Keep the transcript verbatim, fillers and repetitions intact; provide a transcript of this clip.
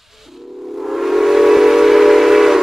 (no speech)